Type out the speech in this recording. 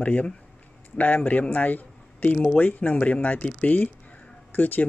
ម្រាមដែលម្រាមដៃទី1និងម្រាមដៃទី2គឺជា